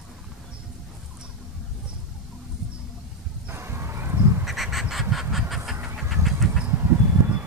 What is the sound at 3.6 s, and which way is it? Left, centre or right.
Duck, right.